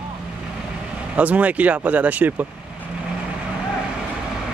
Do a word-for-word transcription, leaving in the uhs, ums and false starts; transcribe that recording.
Olha os moleques já, rapaziada, a xepa.